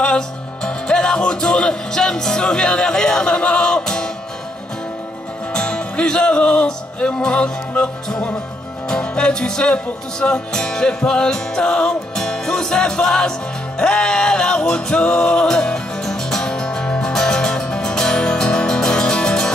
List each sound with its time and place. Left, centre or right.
0.7 s music: centre
5.5 s music: left
8.8 s music: centre